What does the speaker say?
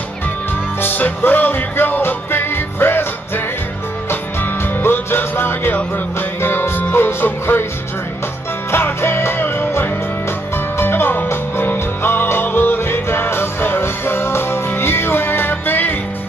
Said, bro, you're gonna be president. But just like everything else, oh, some crazy dreams kinda came and went. Come on. Oh, but ain't that America? You and me.